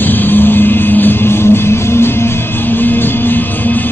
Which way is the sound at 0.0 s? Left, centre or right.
Left.